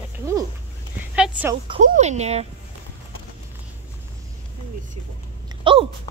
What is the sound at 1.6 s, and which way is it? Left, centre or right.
Speech, right.